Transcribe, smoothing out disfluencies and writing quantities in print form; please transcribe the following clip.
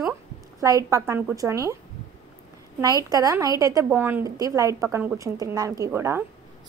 Flight పక్కన కూర్చొని. Night కదా, నైట్ అయితే బాగుంటుంది ఫ్లైట్ పక్కన కూర్చొని తినడానికి కూడా.